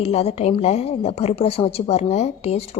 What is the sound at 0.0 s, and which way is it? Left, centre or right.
A woman's voice, left.